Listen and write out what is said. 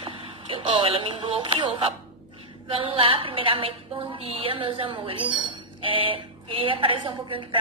Ó, ela me bloqueou. Vamos lá, primeiramente, bom dia, meus amores. Queria aparecer um pouquinho aqui pra